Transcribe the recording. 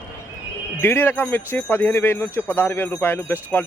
DD రకం మిర్చి 15,000 నుంచి 16,000 రూపాయలు బెస్ట్ క్వాలిటీ.